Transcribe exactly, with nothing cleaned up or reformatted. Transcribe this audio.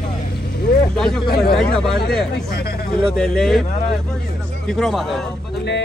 Πιτάκι να πάρετε. Φιλοτελέι. Τι χρώμα θες;